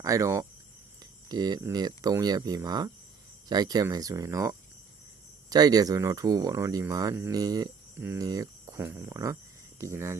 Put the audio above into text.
အဲ့တော့ဒီနှစ်3ရက်ပြီးမှရိုက်ခဲ့မယ်ဆိုရင်တော့ကြိုက်တယ်ဆိုရင်တော့ထိုးပေါ့နော်။ဒီမှာ2 2ခွန်ပေါ့နော်။ဒီကနန်း။